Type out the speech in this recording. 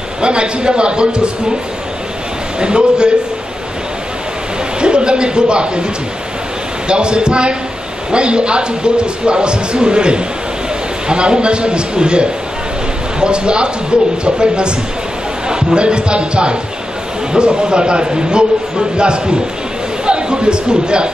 When my children were going to school in those days, even let me go back a little. There was a time when you had to go to school. I was in Surulere, and I won't mention the school here, but you have to go with your pregnancy to register the child. Those of us that are, we know that school. Very good school there.